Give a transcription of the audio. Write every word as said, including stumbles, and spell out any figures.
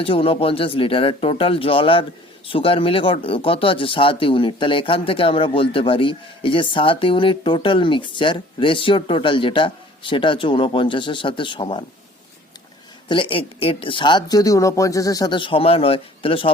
উনপঞ্চাশ লিটার। আর টোটাল জল আর সুগার মিলে কত- কত আছে? সাত ইউনিট। তাহলে এখান থেকে আমরা বলতে পারি, এই যে সাত unit total mixture ratio total যেটা, সেটা হচ্ছে উনপঞ্চাশের সাথে সমান। তাহলে এক- এ- সাত যদি উনপঞ্চাশের সাথে সমান হয়, তাহলে সব।